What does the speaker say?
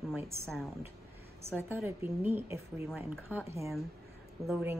Might sound. So I thought it'd be neat if we went and caught him loading.